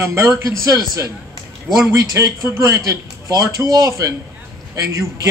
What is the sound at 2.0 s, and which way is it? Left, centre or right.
A man's voice, right.